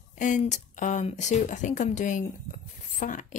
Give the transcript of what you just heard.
And so I think I'm doing 5.